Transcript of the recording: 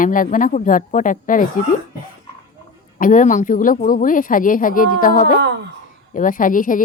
লাগবে না, খুব ঝটপট একটা রেসিপি। এভাবে মাংসগুলো পুরোপুরি সাজিয়ে সাজিয়ে দিতে হবে। এবার সাজিয়ে সাজিয়ে।